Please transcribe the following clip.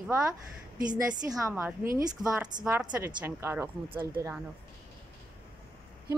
է բիզնեսի համար, նույնիսկ վարձերը չեն կարող մուծել դրանով։